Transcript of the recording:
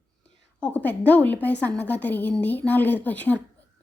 ఒక పెద్ద ఉల్లిపాయ సన్నగా తరిగింది, 4-5 పచ్చిమిరప.